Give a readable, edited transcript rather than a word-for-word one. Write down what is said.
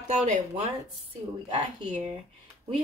Out at once. See what we got here. We